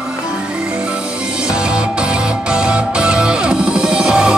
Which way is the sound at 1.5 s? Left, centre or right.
Centre.